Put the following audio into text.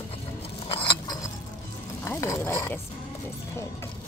I really like this cake.